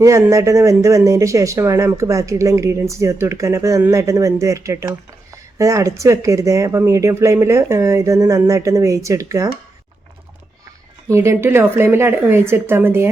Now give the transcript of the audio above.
ഇനി നന്നായിട്ടൊന്ന് വെന്ത് വന്നതിന്റെ ശേഷമാണ് നമുക്ക് ബാക്കിയുള്ള ഇൻഗ്രീഡിയൻസ് ചേർത്ത് കൊടുക്കാൻ. അപ്പോൾ നന്നായിട്ടൊന്ന് വെന്ത് വരട്ടെ കേട്ടോ. അത് അടച്ച് വെക്കരുത്. അപ്പോൾ മീഡിയം ഫ്ലെയിമിൽ ഇതൊന്ന് നന്നായിട്ടൊന്ന് വേവിച്ചെടുക്കുക. Medium to law ഫ്ലെയിമിൽ വേവിച്ചെടുത്താൽ മതിയേ.